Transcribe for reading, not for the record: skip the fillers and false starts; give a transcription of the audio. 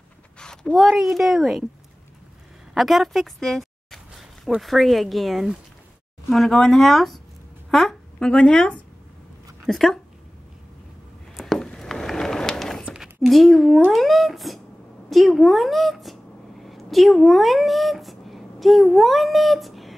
What are you doing? I've got to fix this. We're free again. Want to go in the house? Huh? Want to go in the house? Let's go. Do you want it? Do you want it? Do you want it? Do you want it?